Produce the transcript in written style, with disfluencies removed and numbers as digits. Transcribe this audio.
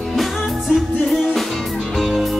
Not today.